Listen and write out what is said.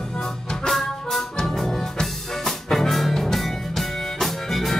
(no speech)